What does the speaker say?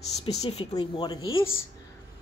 Specifically what it is.